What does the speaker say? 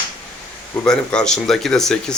Bu benim karşımdaki de 8.